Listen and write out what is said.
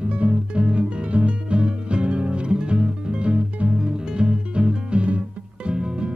(no speech)